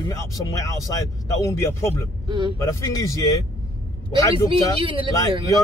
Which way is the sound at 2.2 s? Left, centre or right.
Centre.